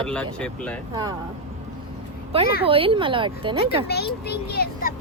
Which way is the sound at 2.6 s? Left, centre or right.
Centre.